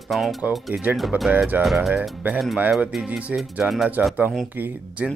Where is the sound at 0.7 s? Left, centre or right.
Right.